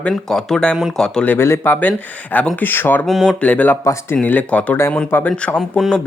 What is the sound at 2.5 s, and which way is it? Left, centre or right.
Speech, left.